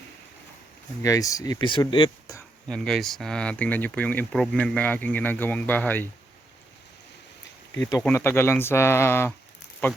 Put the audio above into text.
Yan guys, episode 8. Yan guys, tingnan niyo po yung improvement ng aking ginagawang bahay. Dito ako natagalan sa.